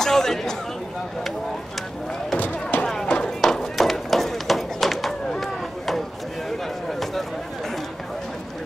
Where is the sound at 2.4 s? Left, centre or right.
Left.